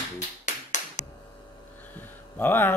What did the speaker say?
بابا هاڻ.